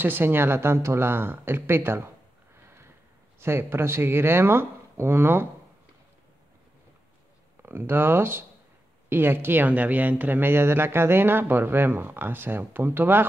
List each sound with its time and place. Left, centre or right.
0.0 s speech: right
7.6 s speech: right
9.7 s speech: right